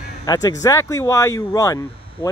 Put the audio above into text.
That's exactly why you run.